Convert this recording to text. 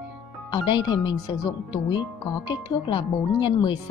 Ở đây thì mình sử dụng túi có kích thước là 4 x 16.